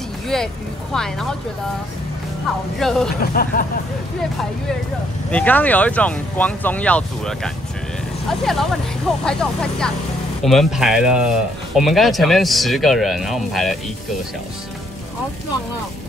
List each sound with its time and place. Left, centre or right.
0.3 s speech: centre
2.8 s speech: centre
3.2 s speech: left
5.3 s speech: centre